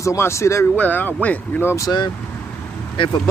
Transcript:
On my shit everywhere I went, you know what I'm saying? And for